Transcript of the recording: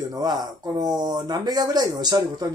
いうのは、この何メガぐらいにおっしゃることに。